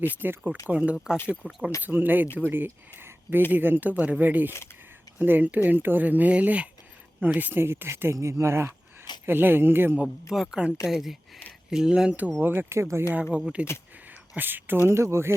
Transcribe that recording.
ಬಿಸಿನೀರು ಕುಡ್ಕೊಂಡು, ಕಾಫಿ ಕುಡ್ಕೊಂಡು ಸುಮ್ಮನೆ ಇದ್ದುಬಿಡಿ, ಬೀದಿಗಂತೂ ಬರಬೇಡಿ. ಒಂದು 8, 8:30 ಮೇಲೆ ನೋಡಿ ಸ್ನೇಹಿತರೆ, ತೆಂಗಿನ ಮರ ಎಲ್ಲ ಹೆಂಗೆ ಮಬ್ಬಾಗಿ ಕಾಣ್ತಾಯಿದೆ. ಇಲ್ಲಂತೂ ಹೋಗೋಕ್ಕೆ ಭಯ ಆಗೋಗ್ಬಿಟ್ಟಿದೆ, ಅಷ್ಟೊಂದು ಗುಹೆ.